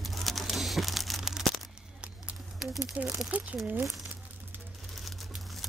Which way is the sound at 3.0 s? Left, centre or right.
Right.